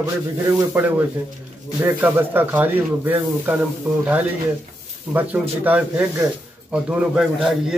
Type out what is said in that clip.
कपड़े बिखरे हुए पड़े हुए थे, बैग का बस्ता खाली, बैग का उठा लिए, बच्चों की किताबें फेंक गए और दोनों बैग उठा के लिए।